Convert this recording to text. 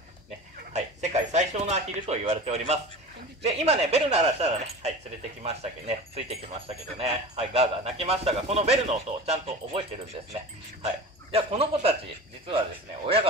ね、はい、世界最小のアヒルと言われております。で、今ね、ベル鳴らしたらね、はい、連れてきましたけどね、ついてきましたけどね、はい、ガーガー泣きましたが、このベルの音をちゃんと覚えてるんですね。はい。じゃあ、この子たち、実はですね、親が